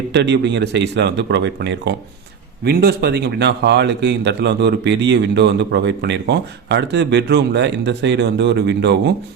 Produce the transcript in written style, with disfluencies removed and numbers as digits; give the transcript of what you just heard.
8 அடி அப்படிங்கிற சைஸில் வந்து ப்ரொவைட் பண்ணியிருக்கோம். விண்டோஸ் பார்த்திங்க அப்படின்னா ஹாலுக்கு இந்த இடத்துல வந்து ஒரு பெரிய விண்டோ வந்து ப்ரொவைட் பண்ணியிருக்கோம். அடுத்து பெட்ரூமில் இந்த சைடு வந்து ஒரு விண்டோவும்.